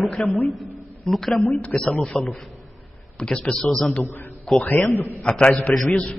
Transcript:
Lucra muito, lucra muito com essa lufa-lufa. Porque as pessoas andam correndo atrás do prejuízo.